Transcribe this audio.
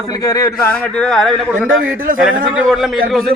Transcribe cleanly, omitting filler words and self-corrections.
കയറി ഒരു സാധനം കെട്ടിയത് ആരാ പിന്നെ എന്റെ വീട്ടിലെ ഇലക്ട്രിസിറ്റി ബോർഡിലെ മീറ്റർ ഒന്നും.